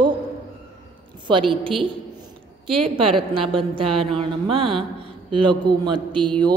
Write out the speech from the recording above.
ફરીથી કે ભારતના બંધારણમાં લઘુમતીઓ.